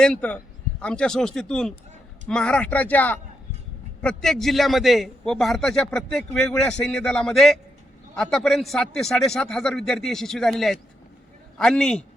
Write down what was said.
पर्यंत आमच्या संस्थेतून महाराष्ट्राच्या प्रत्येक जिल्ह्यामध्ये व भारताच्या प्रत्येक वेगवेगळ्या सैन्य दलामध्ये आतापर्यंत 7,000 ते 7,500 विद्यार्थी यशस्वी झालेले आहेत आणि.